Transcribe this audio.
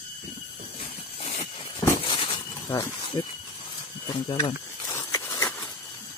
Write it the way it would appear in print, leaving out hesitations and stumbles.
Nah, kurang jalan.